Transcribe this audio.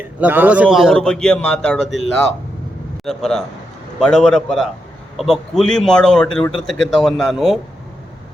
ಅಲ್ಲ, ಭರವಸೆ ಕೊಟ್ಟಿದ್ದಾರೆ. ನಾನು ಅವ್ರ ಬಗ್ಗೆ ಮಾತಾಡೋದಿಲ್ಲ. ಪರ, ಬಡವರ ಪರ, ಒಬ್ಬ ಕೂಲಿ ಮಾಡೋರ ಹೊಟ್ಟೆಲಿ ಹುಟ್ಟಿರ್ತಕ್ಕಂಥವನ್ ನಾನು.